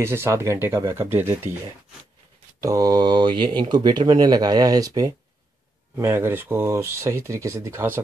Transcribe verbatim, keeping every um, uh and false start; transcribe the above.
से सात घंटे का बैकअप दे देती है। तो ये इंक्यूबेटर मैंने लगाया है इस पर, मैं अगर इसको सही तरीके से दिखा सकता।